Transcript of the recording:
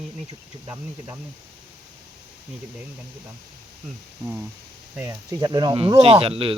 นี่จุดดำนี่จุดดำนี่ มีจุดแดงกันจุดดำ เนี่ยที่ชัดเลยเนาะ ที่ชัดเลย.